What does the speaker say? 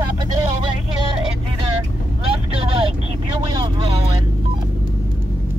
Top of the hill right here, it's either left or right. Keep your wheels rolling.